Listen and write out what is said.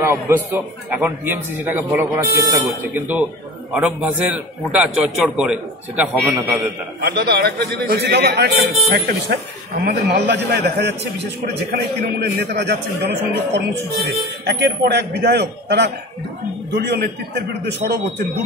অভ্যস্ত। এখন টিএমসি সেটাকে ফলো করার চেষ্টা করছে, কিন্তু অনভ্যাসের মোটা চড়চড় করে, সেটা হবে না তাদের দ্বারা। আর দাদা আরেকটা জিনিস, বলছি দাদা আরেকটা বিষয়, আমাদের মালদা জেলায় দেখা যাচ্ছে বিশেষ করে যেখানে তৃণমূলের নেতারা যাচ্ছেন জনসংযোগ কর্মসূচিতে, একের পর এক বিধায়ক তারা দলীয় নেতৃত্বের বিরুদ্ধে সরব হচ্ছেন।